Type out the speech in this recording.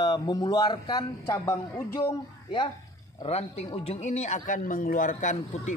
Mengeluarkan cabang ujung ya, ranting ujung ini akan mengeluarkan putik.